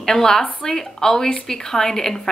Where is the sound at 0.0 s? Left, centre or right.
Centre.